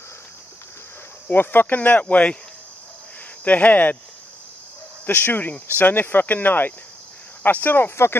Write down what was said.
Or fucking that way. They had the shooting Sunday fucking night. I still don't fucking